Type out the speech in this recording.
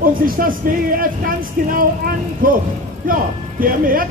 Und sich das WEF ganz genau anguckt, ja, der merkt,